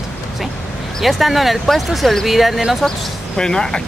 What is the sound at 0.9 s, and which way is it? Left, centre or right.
Speech, centre.